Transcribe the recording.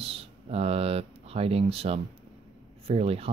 Hiding some fairly